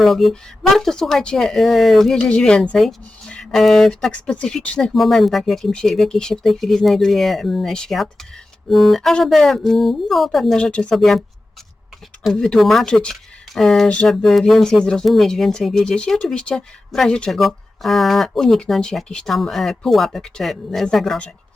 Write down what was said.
Warto, słuchajcie, wiedzieć więcej w tak specyficznych momentach, w jakich się w tej chwili znajduje świat, ażeby no, pewne rzeczy sobie wytłumaczyć, żeby więcej zrozumieć, więcej wiedzieć i oczywiście w razie czego uniknąć jakichś tam pułapek czy zagrożeń.